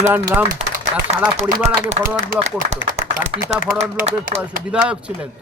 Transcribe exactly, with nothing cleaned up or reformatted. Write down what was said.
রাম তার সারা পরিবার আগে ফরওয়ার্ড ব্লক করতো, তার পিতা ফরওয়ার্ড ব্লকের বিধায়ক ছিলেন।